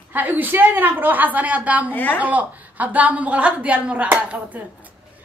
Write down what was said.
Ha igu sheegin aan ku dhaho waxaas. Aniga haddaan ma maqlo, hadda diyaar ma raacdaa qabateen.